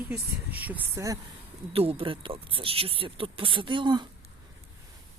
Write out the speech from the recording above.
Надіюсь, що все добре. Так, це щось я тут посадила.